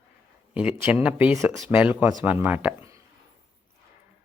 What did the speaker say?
ఇది చిన్న పీసు స్మెల్ కోసం అన్నమాట.